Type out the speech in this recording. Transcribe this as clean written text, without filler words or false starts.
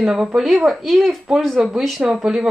Полива и в пользу обычного полива.